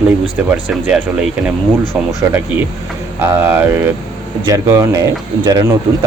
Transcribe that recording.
বুঝতে পারছেন যে আসলে এখানে মূল সমস্যাটা কি। আর যার কারণে যারা নতুন।